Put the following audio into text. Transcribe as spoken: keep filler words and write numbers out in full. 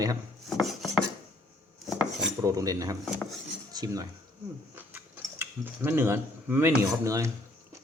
ครับ ของโปรดโรงเรียนนะครับ ชิมหน่อย ไม่เหนือไม่เหนียวครับเนื้อ